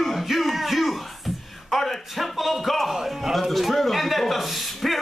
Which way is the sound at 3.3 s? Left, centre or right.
Centre.